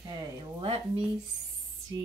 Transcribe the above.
Okay, let me see.